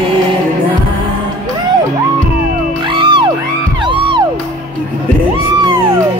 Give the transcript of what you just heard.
You can bet.